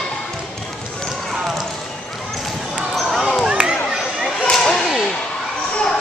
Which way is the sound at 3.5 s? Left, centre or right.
Centre.